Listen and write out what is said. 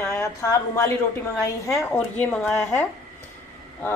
आया था, रुमाली रोटी मंगाई है और ये मंगाया है।